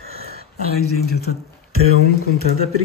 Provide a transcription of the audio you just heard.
Ai, gente, eu tô com tanta preguiça.